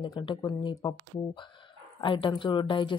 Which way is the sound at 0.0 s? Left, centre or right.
Centre.